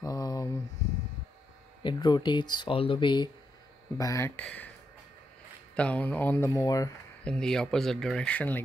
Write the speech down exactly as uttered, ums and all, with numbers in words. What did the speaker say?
Um, it rotates all the way back down on the mower in the opposite direction like.